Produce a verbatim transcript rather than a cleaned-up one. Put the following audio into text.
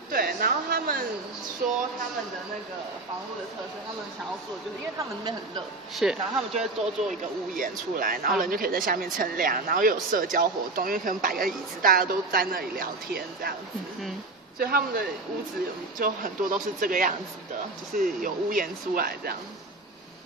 对，然后他们说他们的那个房屋的特色，他们想要做就是因为他们那边很热，是，然后他们就会多做一个屋檐出来，然后人就可以在下面乘凉，然后又有社交活动，因为可能摆个椅子，大家都在那里聊天这样子。嗯，所以他们的屋子就很多都是这个样子的，就是有屋檐出来这样。